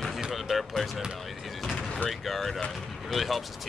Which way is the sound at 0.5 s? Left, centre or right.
Centre.